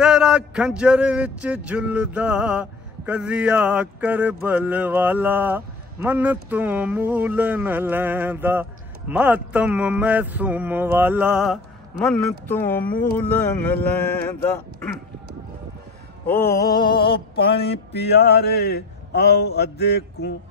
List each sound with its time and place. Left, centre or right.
0.0 s a sound: centre
16.3 s mantra: centre
18.0 s speech: left